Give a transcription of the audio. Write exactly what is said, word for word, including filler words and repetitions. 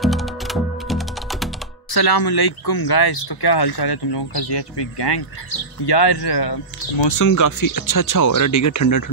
अस्सलाम वालेकुम गाइस, तो क्या हाल चाल है तुम लोगों का? जी H P gang. यार मौसम काफ़ी अच्छा अच्छा हो रहा है, ठीक है, ठंडा ठंडा।